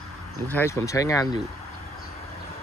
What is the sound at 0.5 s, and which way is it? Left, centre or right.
Speech, centre.